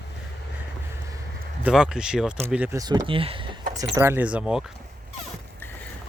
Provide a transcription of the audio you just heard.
Два ключі в автомобілі присутні, центральний замок.